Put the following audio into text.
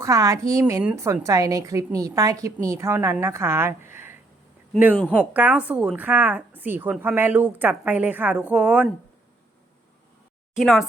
ค้าที่เม้นสนใจในคลิปนี้ใต้คลิปนี้เท่านั้นนะคะ 1690 ค่ะ 4 คนพ่อแม่ลูกจัดไปเลยค่ะทุกคน ที่นอน